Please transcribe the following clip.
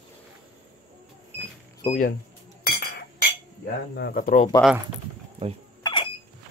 So yan. Yan mga katropa. Ay.